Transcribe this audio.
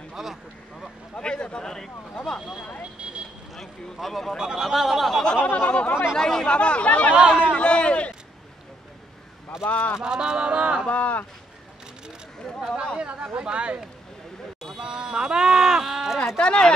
बाबा बाबा बाबा बाबा बाबा अरे हटा ना.